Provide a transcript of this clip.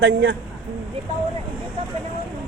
Niya. Hindi pa panahon.